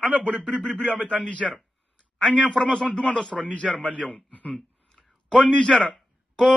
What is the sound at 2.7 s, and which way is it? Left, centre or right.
A man's voice, left.